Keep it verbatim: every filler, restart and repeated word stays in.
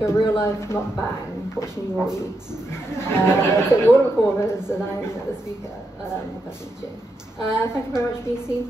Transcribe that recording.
A real life mukbang, watching you all eat. Uh, so you're the performers and I'm the speaker, um, the person. Uh, thank you very much for being seen.